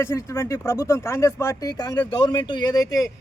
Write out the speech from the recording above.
ఇచ్చినటువంటి ప్రభుత్వం Congress party, Congress government ఏదైతే